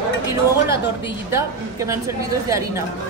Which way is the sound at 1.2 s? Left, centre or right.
Centre.